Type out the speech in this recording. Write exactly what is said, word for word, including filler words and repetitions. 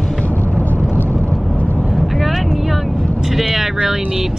I got a neon. Today I really need